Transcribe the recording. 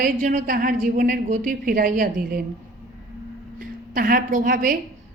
যেন তাহার জীবনের গতি ফিরাইয়া দিলেন। তাহার প্রভাবে।